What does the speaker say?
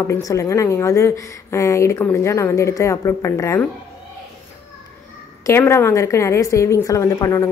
அப்படின்னு சொல்லுங்கள். நாங்கள் எங்காவது எடுக்க முடிஞ்சால் நான் வந்து எடுத்து அப்லோட் பண்ணுறேன். கேமரா வாங்குறதுக்கு நிறைய சேவிங்ஸ் எல்லாம் வந்து பண்ணணுங்க.